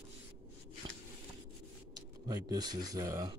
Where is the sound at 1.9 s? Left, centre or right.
Centre.